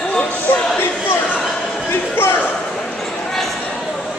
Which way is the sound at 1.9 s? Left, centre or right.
Left.